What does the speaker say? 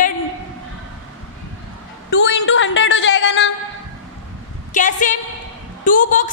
2 into 100 हो जाएगा ना। कैसे? 2 बॉक्स।